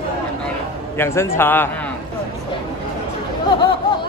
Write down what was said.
养生茶。